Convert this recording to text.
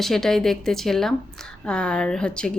সেটাই দেখতেছিলাম। আর হচ্ছে।